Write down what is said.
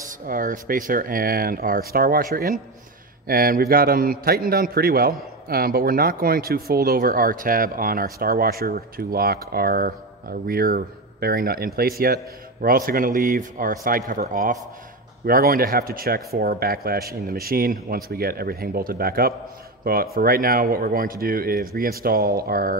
Our spacer and our star washer in, and we've got them tightened down pretty well, but we're not going to fold over our tab on our star washer to lock our rear bearing nut in place yet. We're also going to leave our side cover off. We are going to have to check for backlash in the machine once we get everything bolted back up. But for right now, what we're going to do is reinstall our